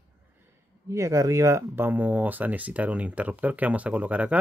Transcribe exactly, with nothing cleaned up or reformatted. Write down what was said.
Y acá arriba vamos a necesitar un interruptor que vamos a colocar acá.